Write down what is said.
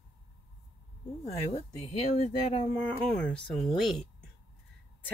I'm like, what the hell is that on my arm? Some lint.